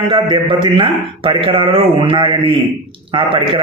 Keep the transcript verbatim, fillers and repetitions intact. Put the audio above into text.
దెబ్బతిన్న పరికరాలలో ఉన్నాయని, ఆ పరికరాలు.